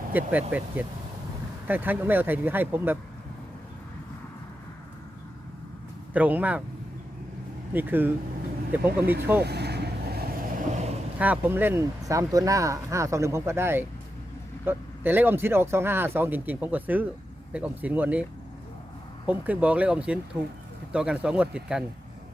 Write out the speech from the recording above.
7887ทั้งๆที่แม่อุทัยเทวีให้ผมแบบ ตรงมาก นี่คือแต่ผมก็มีโชค ถ้าผมเล่น3ตัวหน้า521ผมก็ได้ ก็แต่เลขออมสินออก2552จริงๆ ผมก็ซื้อเลขออมสินงวดนี้ ผมเคยบอกเลขออมสินถูกติดต่อกัน2งวดติดกัน